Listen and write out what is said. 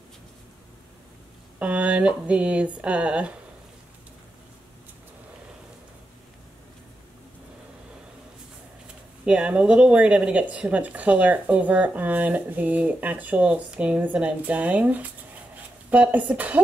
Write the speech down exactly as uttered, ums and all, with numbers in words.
On these, uh, yeah, I'm a little worried I'm gonna get too much color over on the actual skeins that I'm dyeing, but I suppose